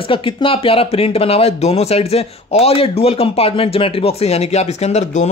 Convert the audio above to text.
इसका कितना प्यारा प्रिंट बना हुआ है दोनों साइड से, और ये dual compartment geometry box है, यानी कि आप इसके अंदर दोनों